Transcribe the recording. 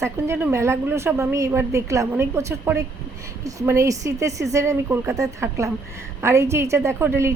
এখন যেন মেলাগুলো সব আমি এবার দেখলাম অনেক বছর পরে, মানে এই শীতের সিজনে আমি কলকাতায় থাকলাম। আর এই যে এটা দেখো, এটা।